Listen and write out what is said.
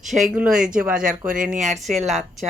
সেইগুলো এই যে বাজার করে নিয়ে আসছে লাচ্চা।